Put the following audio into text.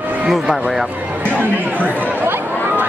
Move my way up.